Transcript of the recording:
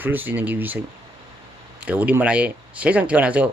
부를 수 있는 게 위성이에요. 그러니까 우리 문화에 세상 태어나서.